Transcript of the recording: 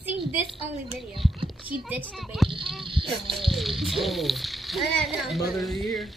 Seen this only video. She ditched the baby. Oh. Mother of the year.